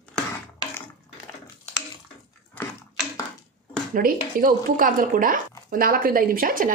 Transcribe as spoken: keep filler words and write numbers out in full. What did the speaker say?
ನೋಡಿ, ಈಗ ಉಪ್ಪು ಖಾರದಲ್ಲಿ ಕೂಡ ಒಂದು ನಾಲ್ಕರಿಂದ ಐದು ನಿಮಿಷ ಚೆನ್ನಾಗಿ.